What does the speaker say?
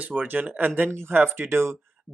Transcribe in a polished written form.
Version, and then you have to do